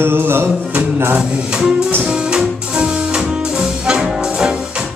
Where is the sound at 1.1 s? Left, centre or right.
Centre.